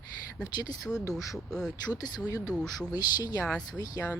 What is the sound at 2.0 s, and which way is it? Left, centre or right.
Speech, left.